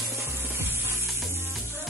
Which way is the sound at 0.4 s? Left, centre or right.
Right.